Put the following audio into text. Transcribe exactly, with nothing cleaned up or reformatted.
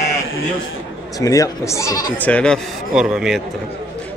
ثمانية وستين، ثلاثة آلاف وأربعمية درهم.